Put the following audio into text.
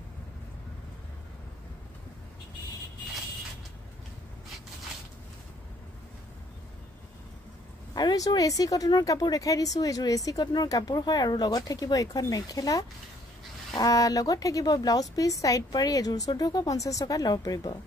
আৰু এযোৰ এচি কটনৰ কাপোৰ দেখাই দিছোঁ। এইযোৰ এচি কটনৰ কাপোৰ হয় আৰু লগত থাকিব এখন মেখেলা, লগত থাকিব blouse piece, side পাৰি। এযোৰ 1450 টকাত ল'ব পাৰিব।